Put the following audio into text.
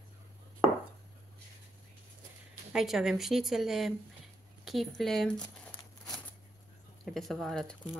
Aici avem șnițele, chifle. Haideți să vă arăt cum.